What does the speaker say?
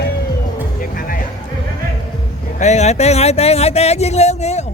เตะไงเตะไงเตะไงเตะยิงเลยตรงนี้